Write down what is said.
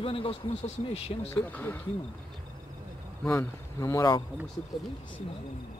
O negócio começou a se mexer, não sei o que aqui, mano. Mano, na moral. O morcego tá bem aqui em cima, mano.